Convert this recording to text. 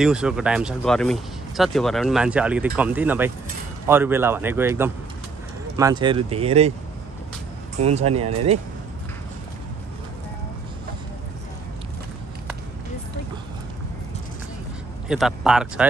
दिउँसोको टाइम छ, गर्मी छ, त्यो भएर पनि मान्छे अलिकति कम्ती, नभए अरू बेला भनेको एकदम मान्छेहरू धेरै हुन्छ नि यहाँनिर। यता पार्क छ।